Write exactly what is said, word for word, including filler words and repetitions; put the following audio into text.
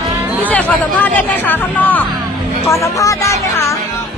พี่เจขอสัมภาษณ์ได้ไหมคะข้างนอก ขอสัมภาษณ์ได้ไหมคะ?